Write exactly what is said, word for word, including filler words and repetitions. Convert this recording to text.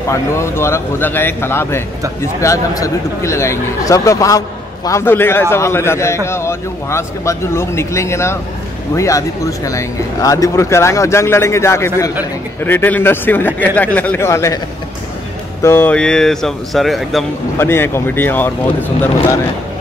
पांडवों द्वारा खोदा गया एक तालाब है जिस पे आज हम सभी डुबकी लगाएंगे। सबका पाप पाप धुलेगा ऐसा बोलना चाहते हैं। जाएगा और जो वहाँ के बाद जो लोग निकलेंगे ना वही आदि पुरुष कहलाएंगे। आदि पुरुष कहलाएंगे और जंग लड़ेंगे जाके, फिर रिटेल इंडस्ट्री में जाके जंग लड़ने वाले हैं। तो ये सब सर एकदम फनी है, कॉमेडी है और बहुत ही सुंदर बता रहे हैं।